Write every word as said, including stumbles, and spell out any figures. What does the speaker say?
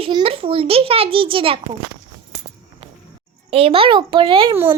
সুন্দর ফুল দিয়ে সাজিয়েছে দেখো। এবার ওপরের।